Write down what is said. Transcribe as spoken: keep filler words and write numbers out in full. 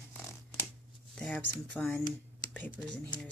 They have some fun papers in here.